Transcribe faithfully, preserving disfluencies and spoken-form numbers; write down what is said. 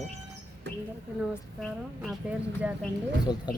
అందరికీ నమస్కారం. నా పేరు సుజాత అండి. సుల్తాన్.